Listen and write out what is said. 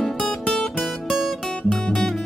(no speech)